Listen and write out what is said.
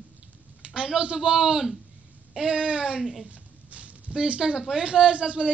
And also one in That's where they.